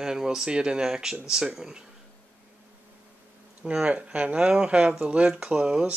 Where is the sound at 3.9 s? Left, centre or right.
Right.